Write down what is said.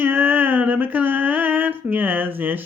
Yarımı kadar gözyaşı.